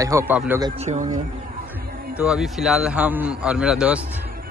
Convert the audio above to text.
I hope आप लोग अच्छे होंगे। तो अभी फ़िलहाल हम और मेरा दोस्त।